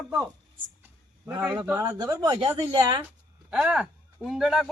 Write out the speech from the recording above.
તો. મારા જબર બોજા થઈ લ્યા. હા, ઉંદરડા.